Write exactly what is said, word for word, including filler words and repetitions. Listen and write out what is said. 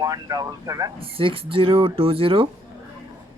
One double seven. Six zero two zero.